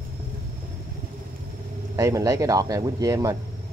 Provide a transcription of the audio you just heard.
Đây mình lấy cái đọt này quý anh chị em mình.